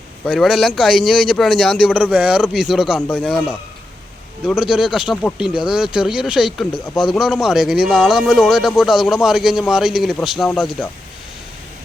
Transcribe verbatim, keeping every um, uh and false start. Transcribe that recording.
പരിപാടിയെല്ലാം കഴിഞ്ഞ് കഴിഞ്ഞപ്പോഴാണ് ഞാൻ ഇവിടെ ഒരു വേറൊരു പീസ് കൂടെ കണ്ടത്. ഞാൻ കണ്ടോ, ഇതിവിടെ ഒരു ചെറിയ കഷ്ണം പൊട്ടിയുണ്ട്, അത് ചെറിയൊരു ഷെയ്ക്ക് ഉണ്ട്. അപ്പോൾ അതും കൂടെ അവിടെ മാറിയേക്കാം. ഇനി നാളെ നമ്മൾ ലോഡ് കയറ്റാൻ പോയിട്ട് അതും കൂടെ മാറിക്കഴിഞ്ഞാൽ മാറിയില്ലെങ്കിൽ പ്രശ്നമാവണ്ട വെച്ചിട്ടാണ്.